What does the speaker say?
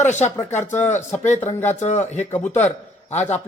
अशा प्रकारचं सफेद रंगाचं हे कबूतर आज आपल्या.